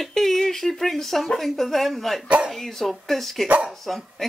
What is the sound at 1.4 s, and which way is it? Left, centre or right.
Speech, centre.